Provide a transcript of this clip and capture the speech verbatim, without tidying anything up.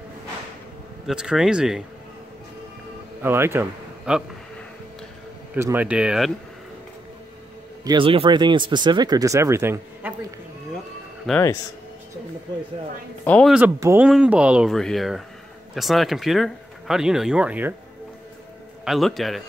That's crazy. I like them. Up. Oh, here's my dad. You guys looking for anything in specific or just everything? Everything. Yep. Nice. Just checking the place out. Oh, there's a bowling ball over here. That's not a computer? How do you know? You weren't here. I looked at it.